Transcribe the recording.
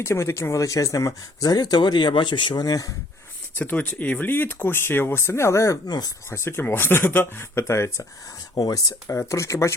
Такими величезними. Взагалі, в теорії я бачив, що вони цвітуть і влітку, ще й восени, але, ну, слухай, скільки можна, да? Питається. Ось. Трошки бачу.